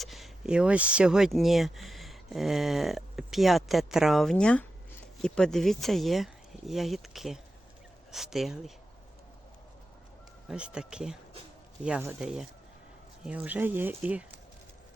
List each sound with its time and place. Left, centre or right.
0.0 s speech: centre
10.5 s speech: centre